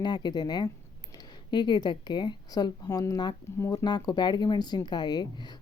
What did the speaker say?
ಹಾಕಿದ್ದೇನೆ. ಈಗ ಇದಕ್ಕೆ ಸ್ವಲ್ಪ ಒಂದು 3-4 ಬ್ಯಾಡಗಿ ಮೆಣಸಿನ್ಕಾಯಿ.